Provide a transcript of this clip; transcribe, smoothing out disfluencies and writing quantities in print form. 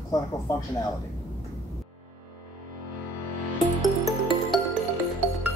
Clinical functionality.